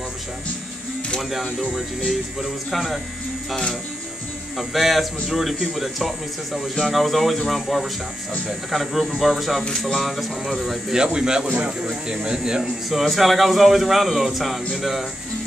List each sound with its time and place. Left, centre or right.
1.3 s speech: centre
4.6 s speech: centre
9.7 s speech: centre
9.9 s speech: centre
11.1 s a man's voice: centre
13.0 s speech: centre